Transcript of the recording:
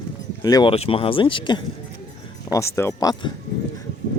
Ліворуч магазинчики, остеопат.